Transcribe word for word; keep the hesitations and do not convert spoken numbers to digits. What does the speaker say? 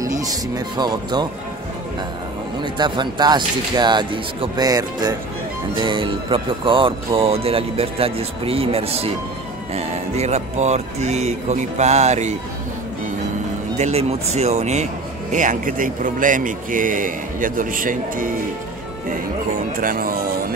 Bellissime foto, eh, un'età fantastica di scoperte del proprio corpo, della libertà di esprimersi, eh, dei rapporti con i pari, mh, delle emozioni e anche dei problemi che gli adolescenti eh, incontrano.